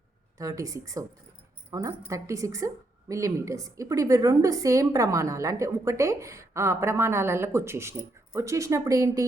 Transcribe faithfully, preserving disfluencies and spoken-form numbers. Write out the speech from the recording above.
Thirty six అవుతుంది, అవునా? Thirty six millimetres. ఇప్పుడు ఇవి రెండు సేమ్ ప్రమాణాలు, అంటే ఒకటే ప్రమాణాలకు వచ్చేసినాయి. వచ్చేసినప్పుడు ఏంటి?